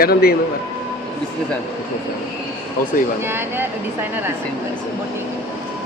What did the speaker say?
ചേട്ടൻ എന്ത് ചെയ്യുന്നു? ബിസിനസ്സാണ്. ഹൗസ് വൈഫാണ്. ഞാൻ ഡിസൈനറാണ്. ബൊട്ടീക്ക്.